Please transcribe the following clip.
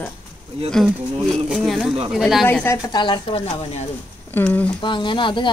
ഇങ്ങനെ വയസ്സായപ്പോ തളർച്ച വന്നവനെ അതും. അപ്പൊ അങ്ങനെ അത്.